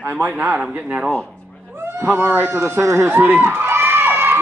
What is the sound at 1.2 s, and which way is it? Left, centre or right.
Speech, right.